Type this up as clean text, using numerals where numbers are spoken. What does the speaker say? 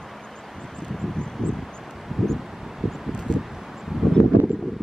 (no speech)